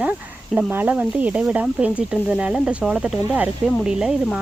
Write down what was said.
இந்த மழை வந்து இடைவிடாமல் பெஞ்சிட்டு இருந்ததுனால இந்த சோளத்தட்டு வந்து அறுக்கவே முடியல. இது.